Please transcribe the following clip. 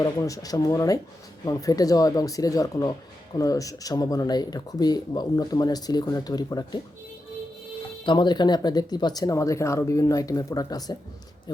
কোনো সম্ভাবনা নেই এবং ফেটে যাওয়া এবং ছিঁড়ে যাওয়ার কোনো কোনো সম্ভাবনা নাই। এটা খুবই উন্নত মানের সিলিকনের তৈরি প্রোডাক্টটি। তো আমাদের এখানে আপনারা দেখতেই পাচ্ছেন, আমাদের এখানে আরও বিভিন্ন আইটেমের প্রোডাক্ট আছে।